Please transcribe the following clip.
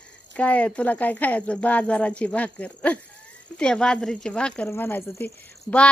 काय आहे, तुला काय खायचं? बाजाराची भाकर. त्या बाजरीची भाकर म्हणायचं ती.